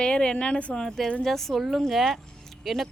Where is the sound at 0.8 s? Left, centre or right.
Centre.